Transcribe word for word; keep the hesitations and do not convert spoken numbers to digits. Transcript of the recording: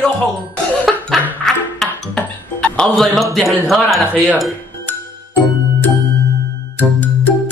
روحوا. الله يمضي هالنهار على خير.